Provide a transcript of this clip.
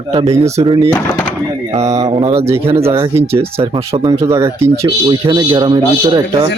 ভেঙে চুরে নিয়ে ওনারা যেখানে জায়গা কিনছে, 4-5 শতাংশ জায়গা কিনছে, ওইখানে গ্রামের ভিতরে একটা।